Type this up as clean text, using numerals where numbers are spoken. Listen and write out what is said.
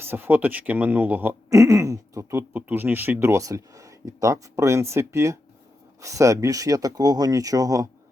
Фоточки минулого, то тут потужніший дросель. І так, в принципі, все. Більш я такого нічого.